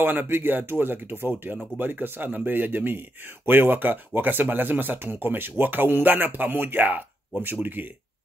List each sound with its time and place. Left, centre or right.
0.0 s speech: right